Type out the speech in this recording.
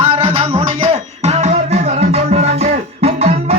நாரத முனியே நான் ஒரு விவரம் சொல்லுறேன். உந்தன்.